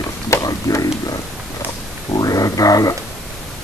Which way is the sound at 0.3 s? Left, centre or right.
Left.